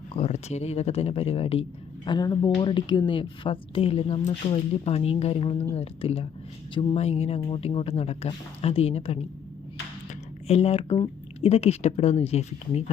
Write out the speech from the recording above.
കുറച്ച് നേരം ഇതൊക്കെ തന്നെ പരിപാടി. അല്ലാണ്ട് ബോറടിക്കുന്നേ. ഫസ്റ്റ് ഡേ അല്ലേ, നമുക്ക് വലിയ പണിയും കാര്യങ്ങളൊന്നും തരത്തില്ല. ചുമ്മാ ഇങ്ങനെ അങ്ങോട്ടും ഇങ്ങോട്ടും നടക്കാം, അത് തന്നെ പണി. എല്ലാവർക്കും ഇതൊക്കെ ഇഷ്ടപ്പെടുമെന്ന് വിചാരിക്കുന്നു.